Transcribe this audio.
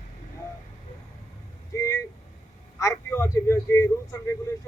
যে আরপিও আছে, যে rules and regulation.